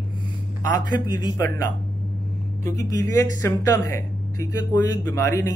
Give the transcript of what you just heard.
आंखें पीली पड़ना, क्योंकि पीलिया एक सिम्टम है, ठीक है, कोई एक बीमारी नहीं।